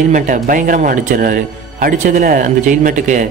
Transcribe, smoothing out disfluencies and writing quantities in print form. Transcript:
ஜெயில்மேட்டை பயங்கரமாக அடிச்சிடுறாரு. அடித்ததில் அந்த ஜெயில்மேட்டுக்கு